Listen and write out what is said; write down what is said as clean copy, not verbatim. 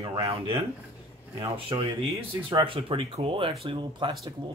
Around in. And I'll show you these. These are actually pretty cool. Actually, little plastic little